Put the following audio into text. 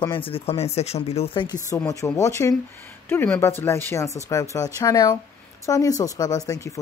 Comment in the comment section below. Thank you so much for watching. Do remember to like, share and subscribe to our channel. To our new subscribers, thank you for